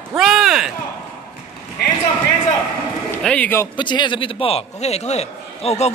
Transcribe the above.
Run! Hands up, hands up. There you go. Put your hands up, get the ball. Go ahead, go ahead. Go, go.